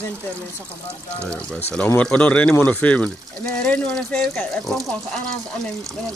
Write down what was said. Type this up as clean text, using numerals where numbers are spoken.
20 heures min soka mo. Ayo, basala. Oɗon reeni mo no feewi ni? Min reeni mo no feewi kay. Ɓe konkon ko arrange amen,